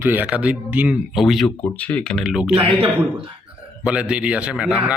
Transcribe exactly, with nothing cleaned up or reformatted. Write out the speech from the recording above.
তো একাধিক দিন অভিযোগ করছে এখানে লোকজন। না, এটা ভুল কথা। বলে দেরি আসে ম্যাডামরা।